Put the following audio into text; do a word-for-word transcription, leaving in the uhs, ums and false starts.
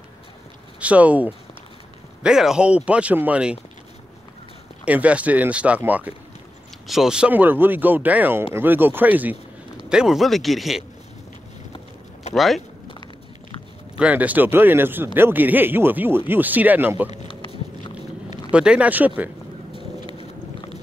So they got a whole bunch of money invested in the stock market. So if something were to really go down and really go crazy, they would really get hit. Right? Granted, they're still billionaires, they would get hit. You would, you would, you would see that number. But they not tripping.